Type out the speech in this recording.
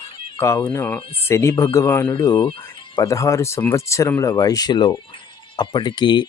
కావున శని భగవానుడు 16 సంవత్సరముల వయసులో, అప్పటికి